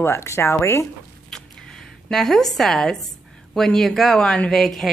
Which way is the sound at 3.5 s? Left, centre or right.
Centre.